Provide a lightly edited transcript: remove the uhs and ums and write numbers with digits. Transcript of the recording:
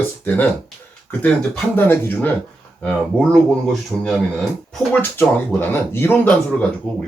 했을 때는 그때는 이제 판단의 기준을 뭘로 보는 것이 좋냐면은 폭을 측정하기보다는 이론 단수를 가지고 우리.